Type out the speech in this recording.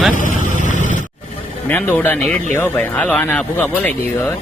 મેંદુ ઉડાની ઇડલી હો ભાઈ. હાલો, આના ભૂખા બોલાવી દેવી હવે.